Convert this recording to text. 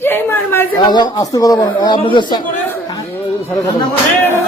সেই মার মারছে। আস্তে কথা বলেন। আপনি যে স্যারের কথা বলেন।